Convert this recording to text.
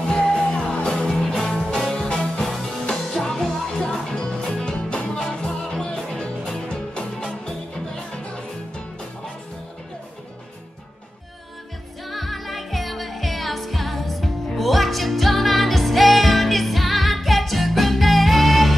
What you don't understand is I catch a grenade.